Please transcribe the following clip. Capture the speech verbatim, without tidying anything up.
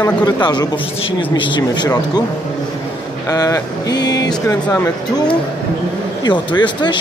Na korytarzu, bo wszyscy się nie zmieścimy w środku. E, I skręcamy tu. I oto jesteśmy.